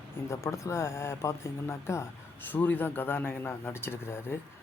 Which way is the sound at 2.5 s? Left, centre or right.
Left.